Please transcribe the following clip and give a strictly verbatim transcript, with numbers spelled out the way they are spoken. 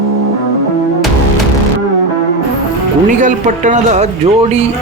ಕುಣಿಗಲ್ ಪಟ್ಟಣದ ಜೋಡಿ.